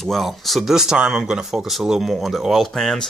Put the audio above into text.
Well, so this time I'm going to focus a little more on the oil pans.